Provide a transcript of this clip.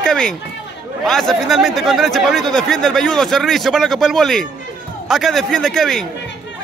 Kevin. Pasa finalmente con derecha Pablito, defiende el velludo servicio para el boli. Acá defiende Kevin.